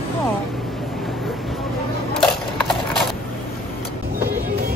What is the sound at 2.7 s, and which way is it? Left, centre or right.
Mechanisms, centre.